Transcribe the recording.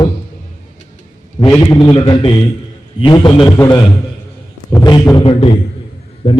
వేదిక మీద ఉన్నటువంటి యూత్ అందరికీ కూడా హృదయపూర్వక.